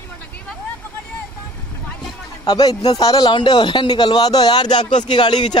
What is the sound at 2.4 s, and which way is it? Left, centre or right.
Speech, left.